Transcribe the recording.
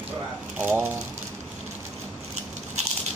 Berat. Oh.